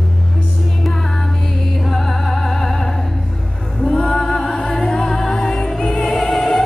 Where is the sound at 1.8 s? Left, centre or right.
Centre.